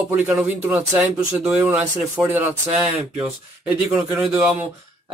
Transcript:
Che hanno vinto una Champions e dovevano essere fuori dalla Champions e dicono che noi dovevamo